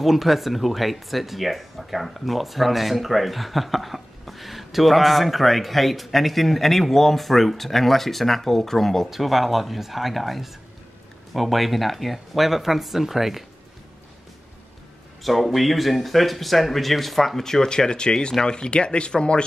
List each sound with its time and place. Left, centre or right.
0.0 s speech: centre
9.1 s speech: centre
15.2 s speech: centre; by 19.4 s left